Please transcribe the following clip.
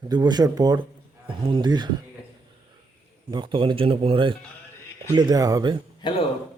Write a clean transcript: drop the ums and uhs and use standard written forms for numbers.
2 বছর পর মন্দির ভক্তগণের জন্য পুনরায় খুলে দেওয়া হবে। হ্যালো।